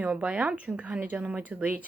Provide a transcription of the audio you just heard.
bayan. Çünkü hani canım acıdığı için.